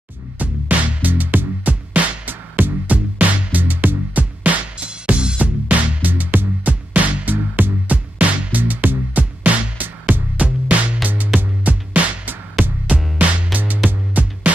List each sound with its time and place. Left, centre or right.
0.4 s music: right
2.9 s music: right
13.6 s music: right